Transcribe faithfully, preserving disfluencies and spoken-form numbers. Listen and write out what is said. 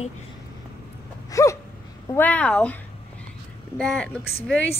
Huh. Wow. That looks very